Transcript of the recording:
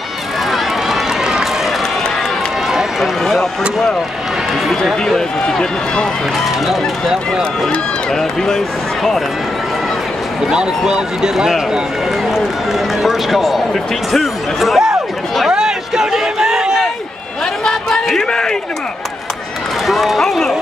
That was out pretty well. He's beating Avilez, which he did in the conference. I know, he's out well. Avilez caught him. But not as well as he did last time. First call. 15-2. That's nice. All right, let's go, DMA! Let him up, buddy! DMA eating him up. Oh, no.